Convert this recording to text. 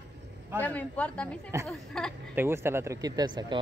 Ya me importa, a mí sí me gusta. ¿Te gusta la troquita esa?